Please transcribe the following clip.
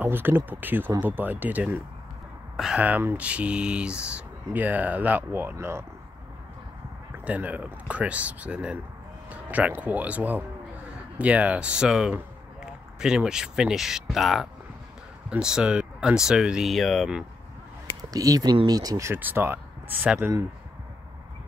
I was gonna put cucumber, but I didn't. Ham, cheese, yeah, that whatnot. Then crisps, and then drank water as well. Yeah, so pretty much finished that. And so the evening meeting should start at 7.